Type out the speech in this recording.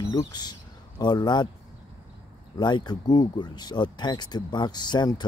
Looks a lot like Google's, a text box center.